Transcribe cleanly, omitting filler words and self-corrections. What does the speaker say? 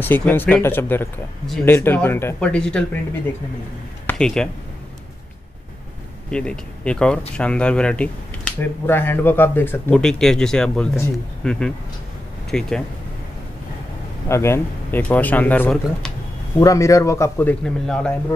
Sequence का touch-up दे रखा है, डिजिटल प्रिंट है, ऊपर डिजिटल प्रिंट भी देखने मिलेगी। ठीक है, ये देखिए एक और शानदार वैरायटी, पूरा हैंडवर्क आप देख सकते हो, बुटीक टेस्ट जिसे आप बोलते हैं। ठीक है, अगेन एक और शानदार वर्क, पूरा मिरर वर्क आपको देखने मिलने वाला है।